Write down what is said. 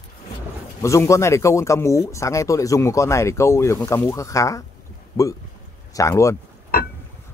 Mà dùng con này để câu con cá mú. Sáng nay tôi lại dùng một con này để câu được con cá mú khá khá bự, chảng luôn.